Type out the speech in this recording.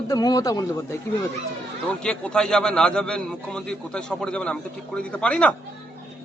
মমতা বন্দ্যোপাধ্যায় কিভাবে দেখছেন? তখন কে কোথায় যাবে না যাবেন, মুখ্যমন্ত্রী কোথায় সফরে যাবেন, আমি তো ঠিক করে দিতে পারি না।